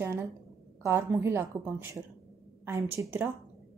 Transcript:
Channel Karmugil Acupuncture. I am Chitra.